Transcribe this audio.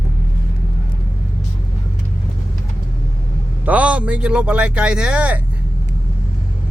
ต้อม เอ็งจะหลบอะไรไกลแท้